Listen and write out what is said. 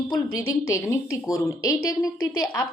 Simple breathing টেকনিকটি করুন। এই টেকনিকটিতে।